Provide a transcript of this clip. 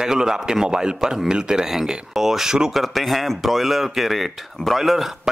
Regular आपके mobile पर मिलते रहेंगे। तो शुरू करते हैं ब्रॉयलर के रेट। ब्रॉयलर।